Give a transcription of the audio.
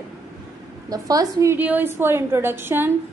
The first video is for introduction.